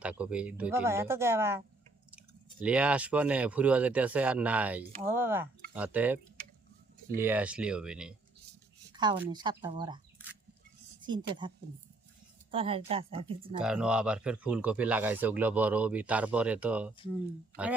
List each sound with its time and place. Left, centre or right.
0.0 s speech: centre
7.2 s speech: centre
13.6 s speech: centre